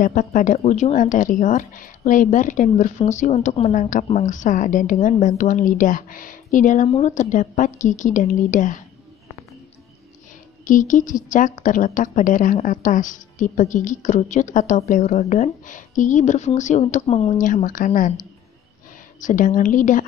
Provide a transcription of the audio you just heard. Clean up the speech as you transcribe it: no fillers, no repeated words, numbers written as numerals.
Terdapat pada ujung anterior, lebar dan berfungsi untuk menangkap mangsa dan dengan bantuan lidah. Di dalam mulut terdapat gigi dan lidah. Gigi cicak terletak pada rahang atas. Tipe gigi kerucut atau pleurodon, gigi berfungsi untuk mengunyah makanan. Sedangkan lidah